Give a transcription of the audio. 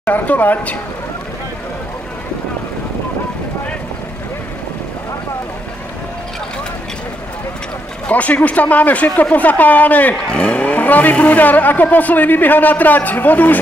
Štartovať. Košík už tam máme, všetko pozapájané. Pravý prúdar ako posledný vybieha na trať, vodu už